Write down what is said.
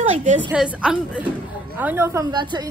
Like this because I don't know if I'm about to.